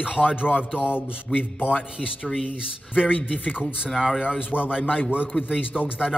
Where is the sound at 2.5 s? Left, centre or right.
Left.